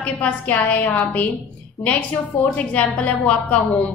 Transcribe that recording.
आपके पास क्या है यहाँ पे, नेक्स्ट जो फोर्थ एग्जाम्पल है वो आपका होम।